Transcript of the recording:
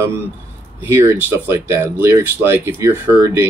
hear and stuff like that. Lyrics like, if you're hurting,